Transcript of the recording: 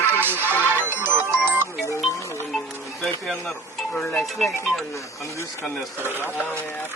ఎంత అయితే అన్నారు? 2 లక్షలు అయితే అన్నారు. కన్ను తీసి కన్ను వేస్తారా?